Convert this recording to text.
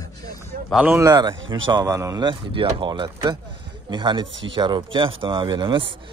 Balonlari yumshoq balonlar, ideal holatda. Mexanik коробка avtomobilimiz.